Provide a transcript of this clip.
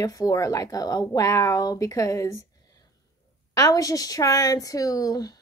For like a while because I was just trying to